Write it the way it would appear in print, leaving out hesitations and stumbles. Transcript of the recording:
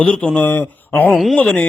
ಒದರ್ತಾನೆ. ಹಂಗದನೆ.